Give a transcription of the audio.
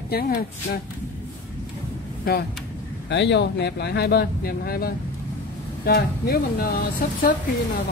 Chắn ha. Đây. Rồi, để vô nẹp lại hai bên, nẹp lại hai bên. Rồi, nếu mình sắp xếp khi mà.